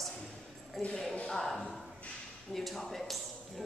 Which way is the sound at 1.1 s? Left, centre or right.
Centre.